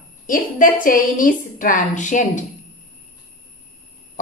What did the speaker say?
If the chain is transient.